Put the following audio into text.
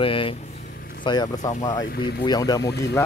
Saya bersama ibu-ibu yang udah mau gila.